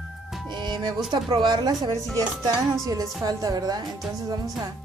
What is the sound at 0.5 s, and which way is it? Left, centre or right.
Music, right.